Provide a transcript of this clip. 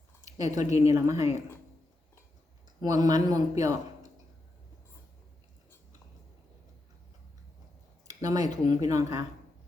ได้ถั่วดินนี่เรามาให้ ม่วงมันม่วงเปรี้ยว หน่อไม้ถุงพี่น้องค่ะ